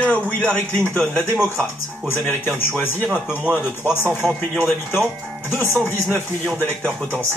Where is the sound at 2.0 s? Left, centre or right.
Left.